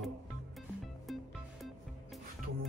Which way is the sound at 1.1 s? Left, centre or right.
Centre.